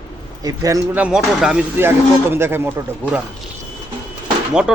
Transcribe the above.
এই ফ্যানগুলো মোটরটা আমি যদি আগে প্রথমে দেখাই, মোটরটা ঘুরানো মোটর।